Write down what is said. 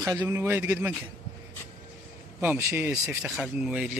خالد بن الوليد قد ما كان. Bon، ماشي السيف تاع خالد بن الوليد.